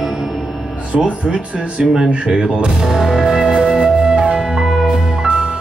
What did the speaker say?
So fühlt sich's in mein Schädel.